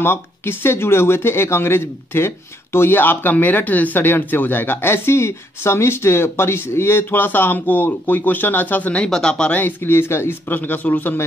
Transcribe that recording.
किससे जुड़े हुए थे? एक अंग्रेज थे, तो ये आपका मेरठ षड्यंत्र से हो जाएगा। ऐसी समिष्ट ये थोड़ा सा हमको कोई क्वेश्चन अच्छा से नहीं बता पा रहे हैं, इसके लिए इस प्रश्न का सोल्यूशन मैं।